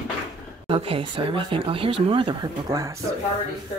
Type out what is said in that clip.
Okay, so everything, oh, here's more of the purple glass.